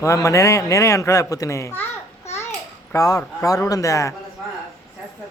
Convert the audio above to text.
నేనే అంటాడా అయిపోతున్నాయి. కార్ కార్ కూడా ఉందా?